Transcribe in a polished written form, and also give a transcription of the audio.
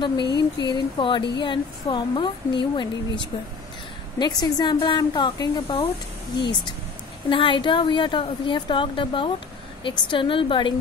The main parent body and form a new individual. Next example I am talking about yeast. In Hydra we have talked about external budding.